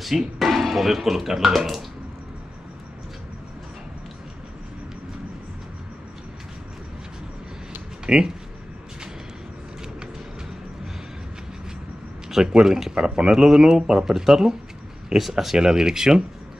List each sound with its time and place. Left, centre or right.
0.0 s speech: centre
8.1 s speech: right
12.5 s speech: centre